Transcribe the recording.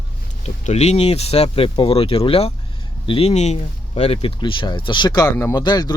Тобто лінії все при повороті руля, лінії перепідключаються. Шикарна модель, друзі.